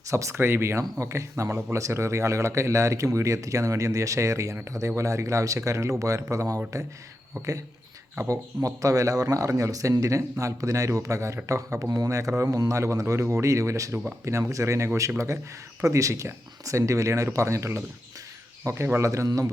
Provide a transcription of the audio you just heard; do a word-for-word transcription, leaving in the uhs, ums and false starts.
Subscribe ചെയ്യണം. Okay, നമ്മളെപ്പോലുള്ള ചെറിയ ചെറിയ ആളുകളൊക്കെ എല്ലാവർക്കും വീഡിയോ എത്തിക്കാൻ വേണ്ടി എന്ത് ചെയ്യുക, ഷെയർ ചെയ്യണം കേട്ടോ. അതേപോലെ ആരെങ്കിലും ആവശ്യക്കാരുണ്ടെങ്കിൽ ഉപകാരപ്രദമാവട്ടെ. ഓക്കെ, അപ്പോൾ മൊത്ത വില പറഞ്ഞാൽ അറിഞ്ഞല്ലോ, സെൻറ്റിന് നാൽപ്പതിനായിരം രൂപ പ്രകാരം കേട്ടോ. അപ്പോൾ മൂന്ന് ഏക്കർ മൂന്നാല് പന്ത്രണ്ട്, ഒരു കോടി ഇരുപത് ലക്ഷം രൂപ. പിന്നെ നമുക്ക് ചെറിയ നെഗോഷ്യബിളൊക്കെ പ്രതീക്ഷിക്കാം. സെൻറ്റ് വിലയാണ് അവർ പറഞ്ഞിട്ടുള്ളത്. ഓക്കെ, വെള്ളത്തിനൊന്നും.